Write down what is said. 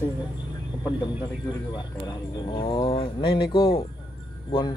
Kependem ten riku, Pak, daerah riku. Oh, ning niku pun.